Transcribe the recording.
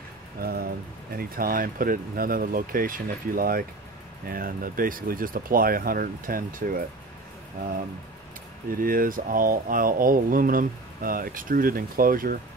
anytime, put it in another location if you like, and basically just apply 110 to it. It is all aluminum extruded enclosure.